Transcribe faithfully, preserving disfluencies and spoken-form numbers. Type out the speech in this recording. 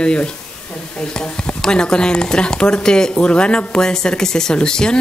De hoy. Perfecto. Bueno, con el transporte urbano puede ser que se solucione.